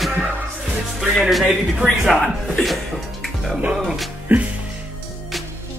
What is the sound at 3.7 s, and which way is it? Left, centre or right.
Speech, centre.